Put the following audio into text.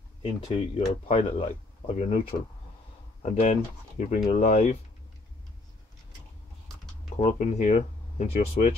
into your pilot light of your neutral, and then you bring your live, come up in here into your switch.